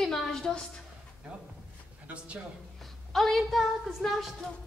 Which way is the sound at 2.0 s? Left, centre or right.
Centre.